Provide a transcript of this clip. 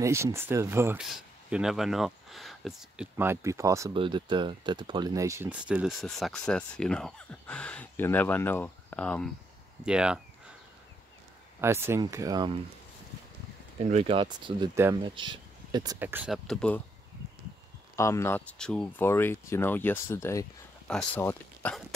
Pollination still works. You never know. It might be possible that the pollination still is a success, you know. You never know. Yeah, I think in regards to the damage, it's acceptable. I'm not too worried. You know, yesterday I thought